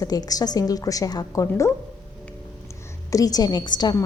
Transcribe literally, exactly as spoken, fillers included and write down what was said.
ಸತಿ extra single crochet ಹಾಕ್ಕೊಂಡು three chain extra.